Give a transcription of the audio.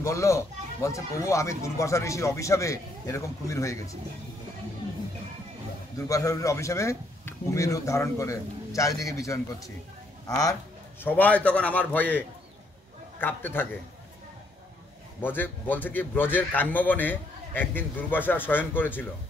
বলছে প্রভু আমি দুর্বাসা ঋষির অভিশাপে এরকম কুমির হয়ে গেছি। দুর্বাসা ঋষির অভিশাপে কুমির রূপ ধারণ করে চারিদিকে বিচরণ করছি, আর সবাই তখন আমার ভয়ে কাঁপতে থাকে। বলছে কি, ব্রজের কাম্যবনে একদিন দুর্বাসা শয়ন করেছিল।